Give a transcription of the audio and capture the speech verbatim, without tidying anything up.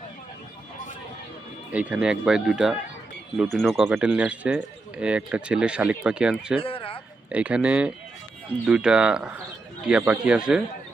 এইখানে এক বাই দুইটা লুটিনো ককাটেল নিয়ে আসছে। এই একটা ছেলে শালিক পাখি আনছে। এইখানে দুইটা টিয়া পাখি আছে।